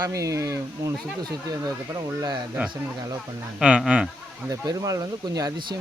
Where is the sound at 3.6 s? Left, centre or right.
Centre.